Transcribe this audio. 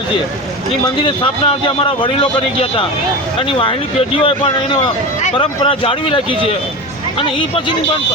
છે. એ મંદિરની સ્થાપના જે અમારા વડીલો કરી ગયા હતા, એની વાહિની પેઢીઓએ પણ એનો પરંપરા જાળવી રાખી છે અને એ પછીની પણ.